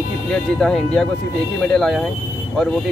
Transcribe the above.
एक ही प्लेयर जीता है, इंडिया को सिर्फ एक ही मेडल आया है और वो भी।